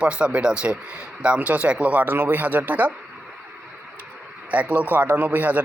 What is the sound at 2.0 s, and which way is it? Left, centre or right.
Speech, right.